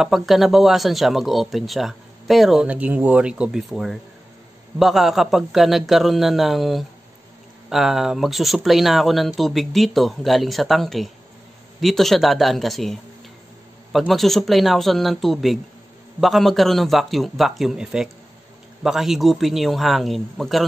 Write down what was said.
Kapag ka nabawasan siya, mag-open siya. Pero naging worry ko before, baka kapag ka nagkaroon na ng magsusupply na ako ng tubig dito galing sa tangke, dito siya dadaan kasi. Pag magsusupply na ako ng tubig, baka magkaroon ng vacuum effect. Baka higupin niya yung hangin, magkaroon